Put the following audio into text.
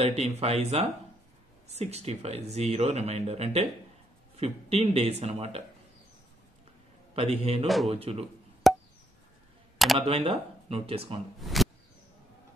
13 5 65, 0 remainder, అంటే 15 days అనమాట, 15 రోజులు. ఏమర్థమైందా? నోట్ చేసుకోండి.